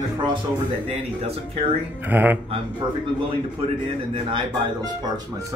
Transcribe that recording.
The crossover that Danny doesn't carry, I'm perfectly willing to put it in, and then I buy those parts myself.